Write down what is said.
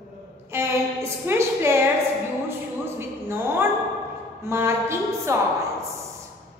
And squash players use shoes with non-marking soles.